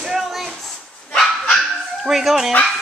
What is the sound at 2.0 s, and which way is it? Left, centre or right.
Speech, centre.